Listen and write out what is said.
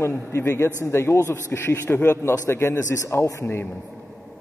Die wir jetzt in der Josefsgeschichte hörten aus der Genesis, aufnehmen.